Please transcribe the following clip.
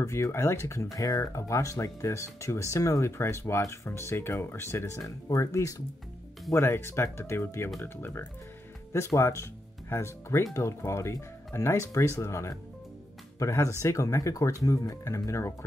Review, I like to compare a watch like this to a similarly priced watch from Seiko or Citizen, or at least what I expect that they would be able to deliver. This watch has great build quality, a nice bracelet on it, but it has a Seiko Mechaquartz movement and a mineral